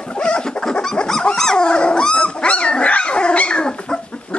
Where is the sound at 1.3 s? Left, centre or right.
Centre.